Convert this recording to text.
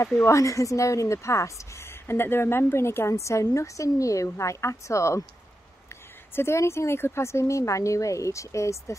Everyone has known in the past and that they're remembering again, so nothing new, like, at all. So the only thing they could possibly mean by New Age is the